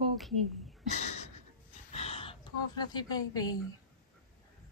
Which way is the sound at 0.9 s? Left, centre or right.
Left.